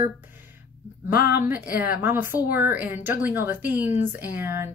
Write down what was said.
Mom of four, and juggling all the things and